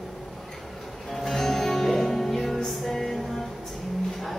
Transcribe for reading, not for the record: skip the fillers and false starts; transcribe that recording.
When you say nothing, I